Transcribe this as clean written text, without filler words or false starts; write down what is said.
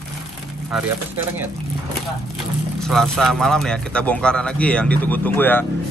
Hari apa sekarang ya? Selasa malam nih ya, kita bongkaran lagi yang ditunggu-tunggu ya.